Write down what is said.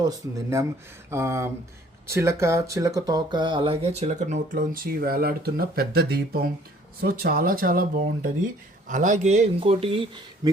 వస్తుంది. చిలక తోక, అలాగే చిలక నోట్లోంచి వేలాడుతున్న పెద్ద దీపం. సో చాలా చాలా బాగుంటుంది. అలాగే ఇంకోటి.